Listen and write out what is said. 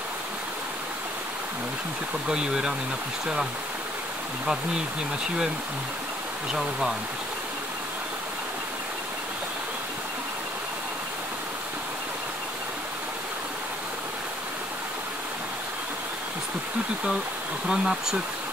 No już mi się pogoiły rany na piszczelach. 2 dni ich nie nosiłem i żałowałem. Stuptuty to ochrona przed